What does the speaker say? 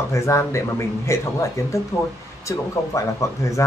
Thời gian để mà mình hệ thống lại kiến thức thôi, chứ cũng không phải là khoảng thời gian.